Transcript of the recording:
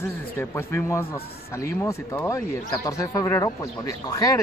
Entonces, pues fuimos, nos salimos y todo, y el 14 de febrero, pues volví a coger.